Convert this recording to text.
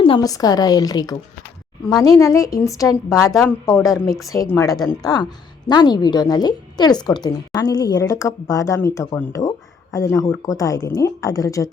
ನಮಸ್ಕಾರ ಎಲ್ರಿಗೂ. ಮನೆಯಲ್ಲೇ ಇನ್ಸ್ಟಂಟ್ ಬಾದಾಮ್ ಪೌಡರ್ ಮಿಕ್ಸ್ ಹೇಗೆ ಮಾಡೋದಂತ ನಾನು ಈ ವಿಡಿಯೋನಲ್ಲಿ ತಿಳಿಸ್ಕೊಡ್ತೀನಿ. ನಾನಿಲ್ಲಿ 2 ಕಪ್ ಬಾದಾಮಿ ತಗೊಂಡು ಅದನ್ನು ಹುರ್ಕೋತಾ ಇದ್ದೀನಿ. ಅದರ ಜೊತೆ.